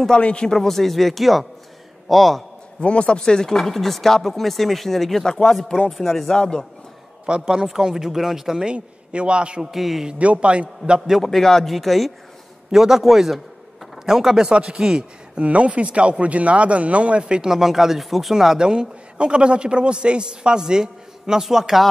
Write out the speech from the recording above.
Um talentinho pra vocês verem aqui, ó. Ó, vou mostrar pra vocês aqui o duto de escape. Eu comecei mexendo nele aqui, já tá quase pronto, finalizado, ó. Pra não ficar um vídeo grande também. Eu acho que deu pra pegar a dica aí. E outra coisa, é um cabeçote que não fiz cálculo de nada, não é feito na bancada de fluxo, nada. É um cabeçote pra vocês fazer na sua casa.